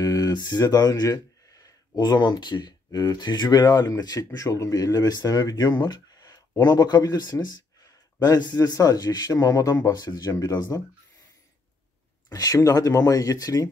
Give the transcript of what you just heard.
Size daha önce o zamanki tecrübeli halimle çekmiş olduğum bir elle besleme videom var. Ona bakabilirsiniz. Ben size sadece işte mamadan bahsedeceğim birazdan. Şimdi hadi mamayı getireyim.